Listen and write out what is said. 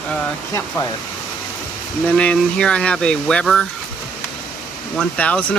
campfire. And then in here I have a Weber 1000.